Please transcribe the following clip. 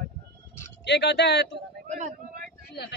ये कहता है तू?